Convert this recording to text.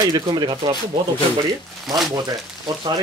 ये देखो मैं दिखाता हूँ आपको, बहुत ऑप्शन पड़ी है, माल बहुत है और सारे।